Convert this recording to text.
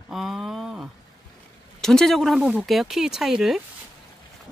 아, 전체적으로 한번 볼게요. 키 차이를.